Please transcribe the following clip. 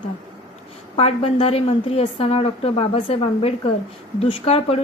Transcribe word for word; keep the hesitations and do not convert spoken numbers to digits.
पाटबंधारे मंत्री असताना डॉक्टर बाबासाहेब आंबेडकर दुष्काळ पडू.